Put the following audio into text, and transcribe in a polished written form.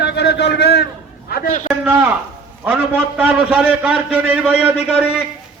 করে চলবেন আদেশ না। অনুমতানুসারে কার্যনির্বাহী আধিকারিক।